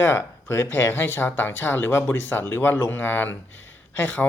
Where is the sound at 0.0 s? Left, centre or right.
Left.